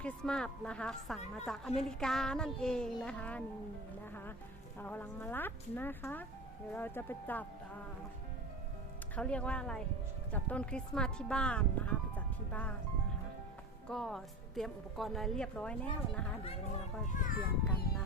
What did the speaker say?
คริสต์มาสนะคะ สั่งมาจากอเมริกานั่นเองนะคะนี่นะคะ เรากำลังมารับนะคะ เดี๋ยวเราจะไปจัด เขาเรียกว่าอะไรจัดต้นคริสต์มาสที่บ้านนะคะไปจัดที่บ้านนะคะ ก็เตรียมอุปกรณ์อะไรเรียบร้อยแล้วนะคะ เดี๋ยววันนี้เราก็เตรียมกันนะ